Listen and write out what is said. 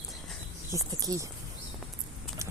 Якийсь такий.